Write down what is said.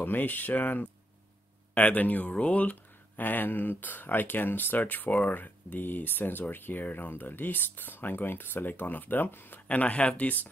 Automation, add a new rule, and I can search for the sensor here on the list. I'm going to select one of them, and I have this.